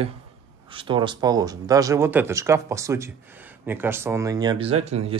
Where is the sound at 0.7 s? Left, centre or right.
Centre.